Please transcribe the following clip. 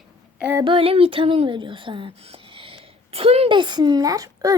Böyle vitamin veriyor sana. Tüm besinler.